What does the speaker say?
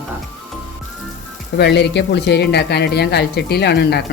വെള്ളരിക്ക പുളിശ്ശേരി ഉണ്ടാക്കാനായിട്ട് ഞാൻ കൽച്ചട്ടിയിലാണ് ഉണ്ടാക്കുന്നത്.